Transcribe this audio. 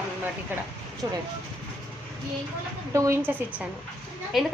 అనమాట. ఇక్కడ చూడండి, 2 ఇంచెస్ ఇచ్చాను. ఎందుకంటే